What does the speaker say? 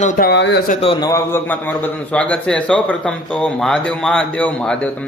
9 થવા આવ્યો હશે, તો નવા બ્લોગમાં તમારું બધાનું સ્વાગત છે. સૌ પ્રથમ તો મહાદેવ મહાદેવ મહાદેવ. તમને.